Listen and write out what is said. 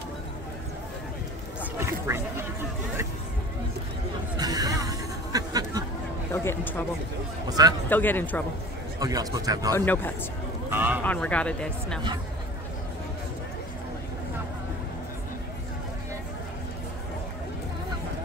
They'll get in trouble. What's that? They'll get in trouble. Oh, you're not supposed to have dogs? Oh, no pets. On regatta days, no.